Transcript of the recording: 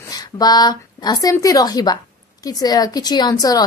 ବା ସେମିତି ରହିବା, କିଛି ଅଂଶ।